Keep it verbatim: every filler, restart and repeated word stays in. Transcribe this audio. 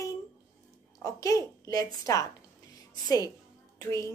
Okay, let's start. Say, twinkle.